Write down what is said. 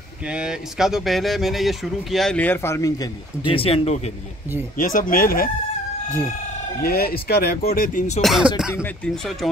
कि इसका तो पहले मैंने ये शुरू किया है लेयर फार्मिंग के लिए, देसी अंडों के लिए। जी। ये सब मेल है। जी। ये इसका रिकॉर्ड है 365 दिन में 364।